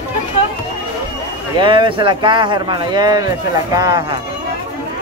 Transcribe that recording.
Llévese la caja, hermana, llévese la caja.